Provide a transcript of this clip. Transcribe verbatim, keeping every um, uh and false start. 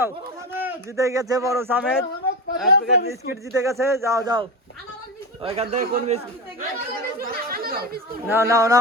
জিতে গেছে বড় সামেদ, এক প্যাকেট বিস্কিট জিতে গেছে। যাও যাও, ওইখান থেকে কোন বিস্কিট নাও নাও নাও।